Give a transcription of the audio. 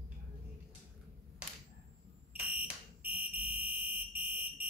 (no speech)